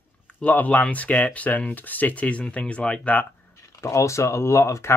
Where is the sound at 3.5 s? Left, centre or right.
Left.